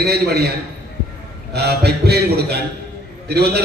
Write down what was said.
Drainage പണിയാൻ, pipe line കൊടുക്കാൻ, തിരുവനന്തപുരം.